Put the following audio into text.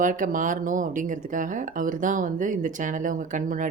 வாழ்க்கை மாறணும் அப்படிங்கிறதுக்காக அவர் தான் வந்து இந்த சேனலை உங்கள் கண் முன்னாடி.